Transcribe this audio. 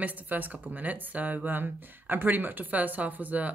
Missed the first couple minutes, so and pretty much the first half was a